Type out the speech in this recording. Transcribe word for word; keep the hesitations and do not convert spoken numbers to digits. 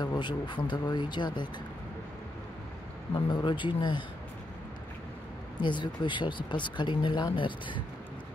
Założył, ufundował jej dziadek. Mamy urodziny niezwykłej siostry Paskaliny Lanert.